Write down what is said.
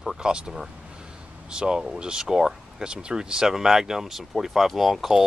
Per customer. So it was a score. Got some 357 Magnum, some 45 long Colt.